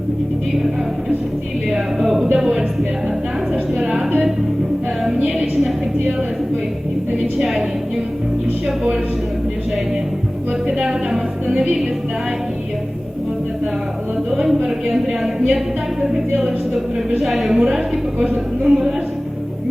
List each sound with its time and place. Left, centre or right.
1.7 s a woman's voice: centre
2.4 s music: centre
3.5 s a sound: centre
5.0 s music: centre
7.3 s a woman's voice: centre
8.6 s a woman's voice: centre
10.7 s speech: centre
14.3 s a woman's voice: centre
18.6 s a woman's voice: centre